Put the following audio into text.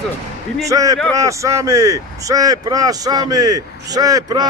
W imieniu Przepraszamy! Przepraszamy! Przepraszamy!